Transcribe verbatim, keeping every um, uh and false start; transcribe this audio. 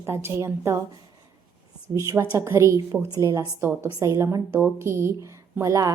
आता जयंत विश्वाच्या घरी पोहोचलेला असतो. तो सईला म्हणतो की मला.